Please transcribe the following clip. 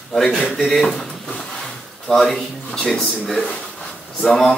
Hareketleri tarih içerisinde zaman.